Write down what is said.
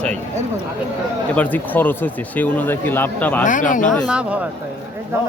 এবার যে খরচ হয়েছে সেই অনুযায়ী কি লাভটা আসবে আপনাদের? লাভ হয়।